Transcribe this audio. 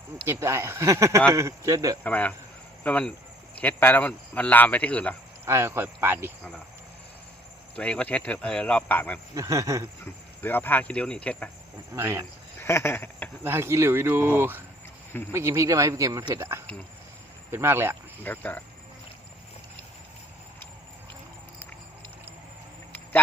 เจ็ดได้ ฮะ เจ็ดเด้อ ทำไมอ่ะ แล้วมันเช็ดไปแล้วมันลามไปที่อื่นเหรอ ไอ้ข่อยปาดดิ เอาเหรอ ตัวเองก็เช็ดเถอะ เออ รอบปากมัน หรือเอาผ้าขี้ริ้วนี่เช็ดไป ไม่อะ ผ้าขี้ริ้วให้ดู ไม่กินพริกได้ไหมพี่เกม มันเผ็ดอะ เผ็ดมากเลยอะ แล้วแต่